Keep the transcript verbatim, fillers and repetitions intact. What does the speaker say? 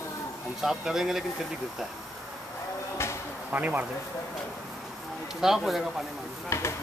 हम साफ करेंगे लेकिन फिर भी गिरता है। पानी मार देंगे, साफ हो जाएगा पानी मारने।